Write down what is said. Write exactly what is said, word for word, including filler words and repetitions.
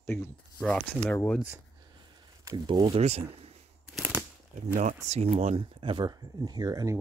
Big rocks in their woods, big boulders, and I've not seen one ever in here anywhere.